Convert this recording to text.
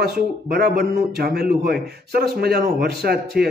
ચોમાસું બરાબરનું જામેલું હોય, સરસ મજાનો વરસાદ છે.